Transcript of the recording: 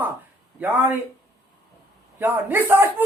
Ama yani ya ne saçma.